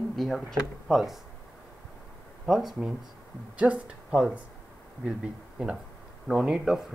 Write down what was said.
We have to check pulse. Pulse means just pulse will be enough. No need of